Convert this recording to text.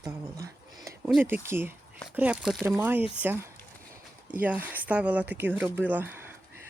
Ставила. Вони такі крепко тримаються. Я ставила такі, робила.